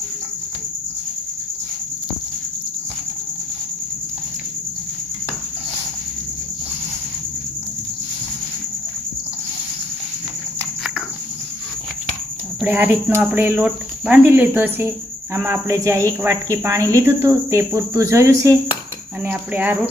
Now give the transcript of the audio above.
આપણે આ રીતનો આપણે લોટ બાંધી લીધો છે. આમાં આપણે જે એક વાટકી પાણી લીધું હતું તે પૂરતું જોયું છે અને આપણે આ રોટ.